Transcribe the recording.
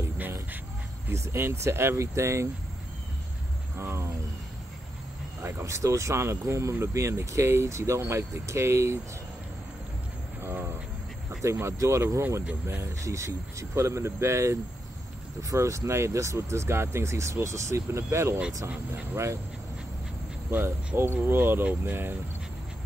Man. He's into everything. Like, I'm still trying to groom him to be in the cage. He don't like the cage. I think my daughter ruined him, man. She put him in the bed the first night. This is what this guy thinks he's supposed to sleep in the bed all the time now, right? But overall, though, man,